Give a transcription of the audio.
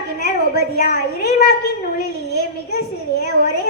ஒபதியா. இறைவாக்கின் நூலிலேயே மிக சிறிய ஒரே